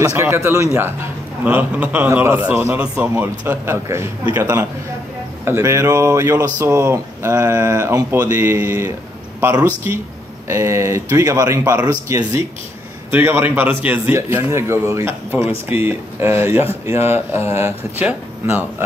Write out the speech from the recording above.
Visca Catalunya. No, no lo so, non lo so molto di catalano. Però io lo so un po' di по-русски. Ты говорим по-русски язык. Ты говорим по-русски язык. Я не говорю по-русски. Я хочу? No.